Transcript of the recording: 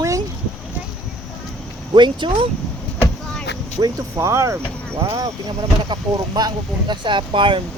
Going? Going to? Farm. Going to farm. Wow, tingnan mo naman, nakapurma ang pupunta sa farm.